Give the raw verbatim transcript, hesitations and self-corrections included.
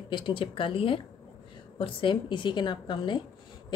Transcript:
Pasting चिपका ली है और सेम इसी के नाप का हमने।